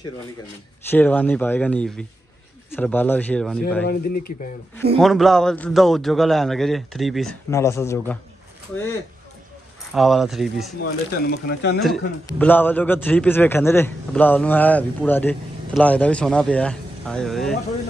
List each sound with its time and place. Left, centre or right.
0.8 s a man's voice: centre
3.8 s speech: left
4.9 s a man's voice: centre
9.9 s a man's voice: centre
10.8 s speech: left
12.3 s a man's voice: centre